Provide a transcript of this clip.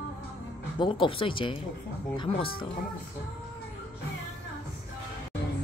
먹을 거 없어 이제. 없어? 다 먹었어. 다 먹었어.